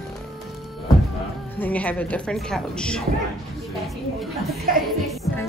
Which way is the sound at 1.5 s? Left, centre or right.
Centre.